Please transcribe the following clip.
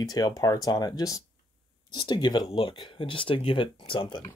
Detail parts on it, just to give it a look, and just to give it something.